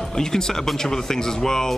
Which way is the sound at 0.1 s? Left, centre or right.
Centre.